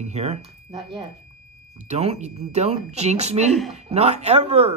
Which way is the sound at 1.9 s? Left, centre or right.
Centre.